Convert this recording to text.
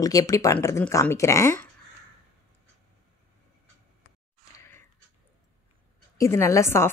உங்களுக்கு எப்படி பண்ணுறதுன்னு காமிக்கிறேன். இது நல்லா சாஃப்ட்.